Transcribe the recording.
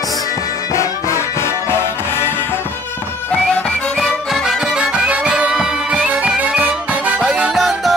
Bailando.